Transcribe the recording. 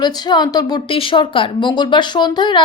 করেছে অন্তর্বর্তী সরকার। মঙ্গলবার সন্ধ্যায়।